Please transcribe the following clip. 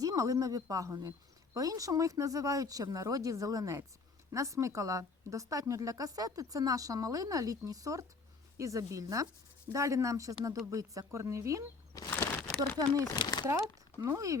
Малинові пагони. По-іншому їх називають ще в народі зеленець. Насмикала достатньо для касети, це наша малина, літній сорт, ізобільна. Далі нам ще знадобиться корневін, торфяний субстрат, ну і